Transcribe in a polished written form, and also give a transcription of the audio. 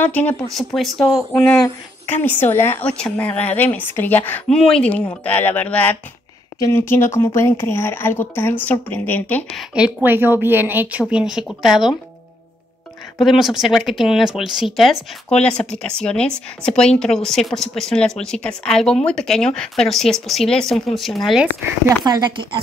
Tiene por supuesto una camisola o chamarra de mezclilla muy diminuta, la verdad. Yo no entiendo cómo pueden crear algo tan sorprendente. El cuello bien hecho, bien ejecutado. Podemos observar que tiene unas bolsitas con las aplicaciones. Se puede introducir, por supuesto, en las bolsitas algo muy pequeño, pero sí es posible, son funcionales. La falda que